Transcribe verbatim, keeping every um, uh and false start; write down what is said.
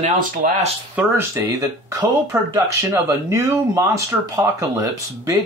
Announced last Thursday the co-production of a new Monsterpocalypse big